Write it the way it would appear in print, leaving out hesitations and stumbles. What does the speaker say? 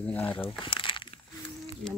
Ng araw.